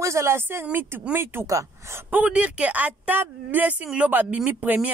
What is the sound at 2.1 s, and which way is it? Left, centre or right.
A woman's voice, right.